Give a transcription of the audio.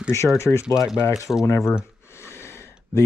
Your chartreuse blackbacks for whenever the